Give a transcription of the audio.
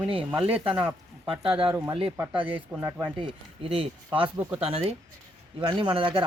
మళ్ళీ తన పట్టాదారు మళ్ళీ పట్టా చేసుకున్నటువంటి ఇది పాస్బుక్ తనది. ఇవన్నీ మన దగ్గర.